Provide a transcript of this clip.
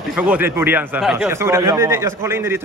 Vi får gå till ditt bord igen sen, Frans. Jag såg det, jag ska kolla in i ditt.